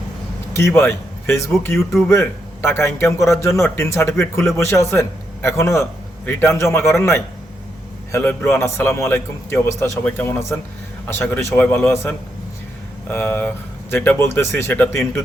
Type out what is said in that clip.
কি ভাই, ফেসবুক ইউটিউবের টাকা ইনকাম করার জন্য টিন সার্টিফিকেট খুলে বসে আছেন, এখনও রিটার্ন জমা করেন নাই? হ্যালো এভরিওয়ান, আসসালামু আলাইকুম। কী অবস্থা, সবাই কেমন আছেন? আশা করি সবাই ভালো আছেন। যেটা বলতেছি সেটা তো ইন্টু।